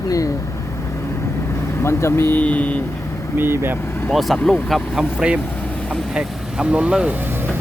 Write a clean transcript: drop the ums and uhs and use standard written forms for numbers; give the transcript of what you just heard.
นี่ มันจะมีแบบบริษัทลูกครับทำ frame ทำ track ทำ roller.